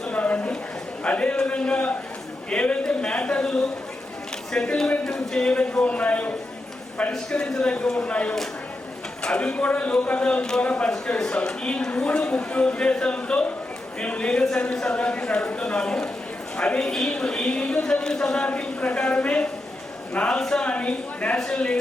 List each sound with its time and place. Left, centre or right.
0.1 s a sound: left
1.0 s speech: left
7.1 s speech: centre
16.8 s speech: centre
21.3 s speech: centre